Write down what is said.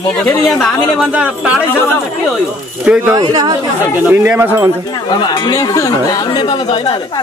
फेरि यहाँ हामीले भन्छ टाढै छ भन्छ, के हो यो? त्यही त हो, इन्डियामा छ भन्छ। नेपालमा छैन अरे।